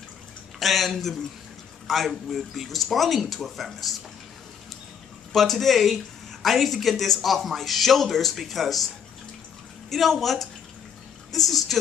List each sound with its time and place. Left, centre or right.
0.6 s speech: centre
5.3 s speech: centre